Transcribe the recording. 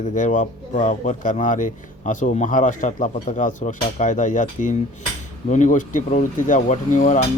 गैरवापर करणारे असो, महाराष्ट्रातला पत्रकार सुरक्षा कायदा या दोन्ही गोष्टी प्रवृत्तीच्या वठणीवर.